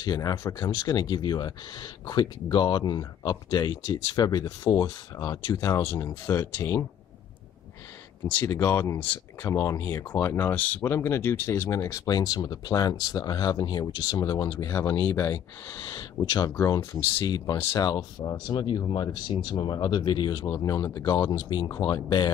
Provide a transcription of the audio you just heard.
Here in Africa. I'm just going to give you a quick garden update. It's February the 4th, 2013. You can see the gardens come on here quite nice. What I'm going to do today is I'm going to explain some of the plants that I have in here, which are some of the ones we have on eBay, which I've grown from seed myself. Some of you who might have seen some of my other videos will have known that the garden's been quite bare.